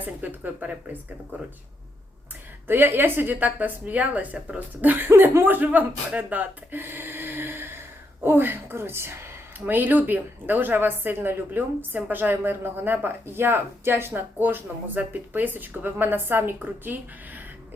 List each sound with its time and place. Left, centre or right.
0.0 s speech: right
2.6 s speech: right